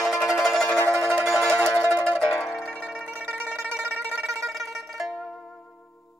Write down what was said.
(no speech)